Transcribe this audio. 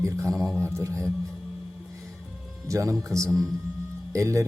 Bir kanama vardır hep. Canım kızım, ellerin.